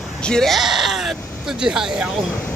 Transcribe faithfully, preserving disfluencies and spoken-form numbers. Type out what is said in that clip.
Direto de Israel.